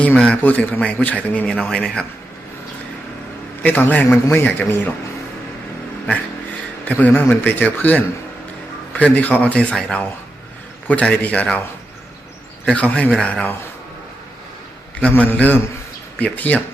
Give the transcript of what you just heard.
นี่มาพูดถึงทำไมผู้ชายถึงมีเมียน้อยนะครับ ไอ้ตอนแรกมันก็ไม่อยากจะมีหรอก นะ แต่เพื่อนว่ามันไปเจอเพื่อน เพื่อนที่เขาเอาใจใส่เรา พูดจาดีๆกับเรา และเขาให้เวลาเรา แล้วมันเริ่มเปรียบเทียบ